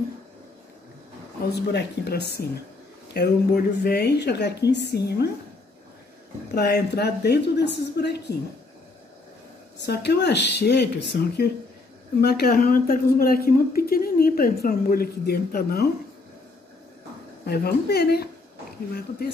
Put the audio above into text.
Olha os buraquinhos pra cima. Aí o molho vem jogar aqui em cima pra entrar dentro desses buraquinhos. Só que eu achei, pessoal, que o macarrão tá com os buraquinhos muito pequenininhos pra entrar o molho aqui dentro, tá não? Mas vamos ver, né? O que vai acontecer.